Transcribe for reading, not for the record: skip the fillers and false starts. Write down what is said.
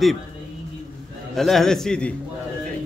ديب. هلا أهلا سيدي.